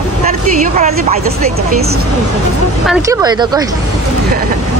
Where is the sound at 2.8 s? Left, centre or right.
Centre.